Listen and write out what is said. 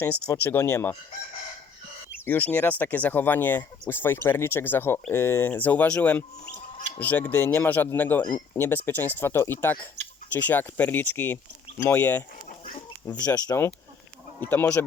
Czy go nie ma. Już nieraz takie zachowanie u swoich perliczek zauważyłem, że gdy nie ma żadnego niebezpieczeństwa, to i tak czy siak perliczki moje wrzeszczą. I to może